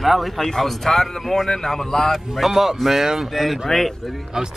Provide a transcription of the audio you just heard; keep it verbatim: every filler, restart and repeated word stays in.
How you I was tired in the morning. I'm alive. I'm up, man. Right. I was.